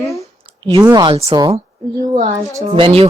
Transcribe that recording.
You also You also. When you